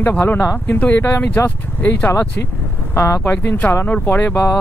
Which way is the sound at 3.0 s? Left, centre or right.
Left.